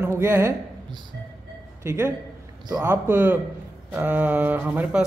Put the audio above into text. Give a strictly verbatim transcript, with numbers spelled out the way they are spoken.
हो गया है, ठीक है। तो आप आ, हमारे पास।